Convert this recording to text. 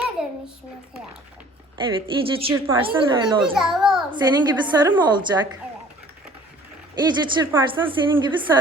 Dönüşmesi lazım. Evet, iyice çırparsan öyle olacak. Senin gibi sarı mı olacak? Evet. İyice çırparsan senin gibi sarı.